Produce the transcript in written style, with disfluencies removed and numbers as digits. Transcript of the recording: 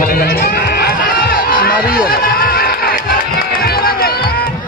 नारियल।